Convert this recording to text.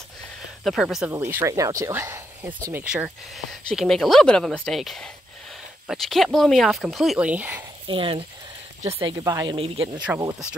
The purpose of the leash right now too, is to make sure she can make a little bit of a mistake, but she can't blow me off completely and just say goodbye and maybe get into trouble with the street.